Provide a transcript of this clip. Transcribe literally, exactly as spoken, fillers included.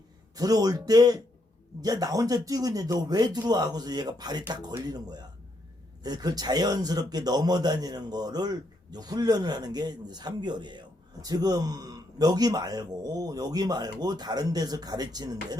들어올 때, 야, 나 혼자 뛰고 있는데 너 왜 들어와 하고서 얘가 발이 딱 걸리는 거야. 그래서 그걸 자연스럽게 넘어다니는 거를 이제 훈련을 하는 게 이제 삼 개월이에요. 지금 여기 말고 여기 말고 다른 데서 가르치는 데는.